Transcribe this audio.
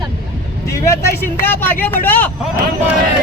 दिव्याताई शिंदे, आप आगे बढ़ो.